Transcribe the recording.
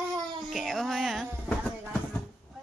Kẹo thôi hả?